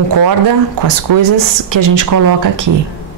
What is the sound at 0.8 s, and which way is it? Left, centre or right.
A man's voice, right.